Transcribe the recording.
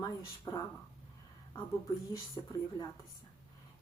Маєш права або боїшся проявлятися.